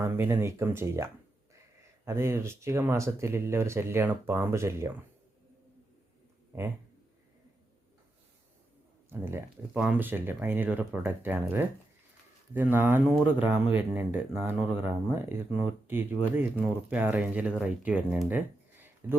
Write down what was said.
പാമ്പിനെ നീക്കം ചെയ്യാം. അത് വൃശ്ചിക മാസത്തിലുള്ള ഒരു ശല്യമാണ് പാമ്പ് ശല്യം. അതില്ലേ, ഒരു പാമ്പ് ശല്യം, അതിനുള്ളൊരു പ്രൊഡക്റ്റാണിത്. ഇത് 400 ഗ്രാം വരുന്നുണ്ട്. 400 ഗ്രാം 220 200 റുപ്യ ആ റേഞ്ചിൽ ഇത് റേറ്റ് വരുന്നുണ്ട്. ഇത്.